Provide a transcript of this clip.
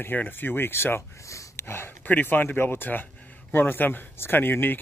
Here in a few weeks. So pretty fun to be able to run with them. It's kind of unique.